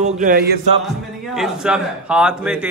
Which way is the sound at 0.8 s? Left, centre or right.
Centre.